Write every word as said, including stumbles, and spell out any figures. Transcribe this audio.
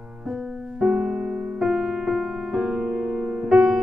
(no speech)